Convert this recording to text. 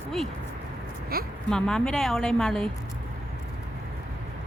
อุ้ย ฮะ หมาม่าไม่ได้เอาอะไรมาเลย